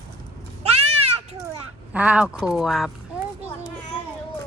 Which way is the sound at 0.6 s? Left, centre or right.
Centre.